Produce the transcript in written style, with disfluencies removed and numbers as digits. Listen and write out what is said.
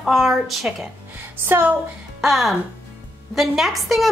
Our chicken. So the next thing I'm